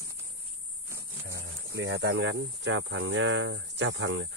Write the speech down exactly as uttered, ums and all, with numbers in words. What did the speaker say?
Nah, kelihatan kan cabangnya, cabangnya.